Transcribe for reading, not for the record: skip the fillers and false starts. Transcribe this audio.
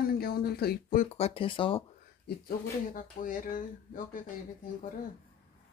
하는 게 오늘 더 이쁠 것 같아서 이쪽으로 해갖고 얘를 여기가 이렇게 된 거를.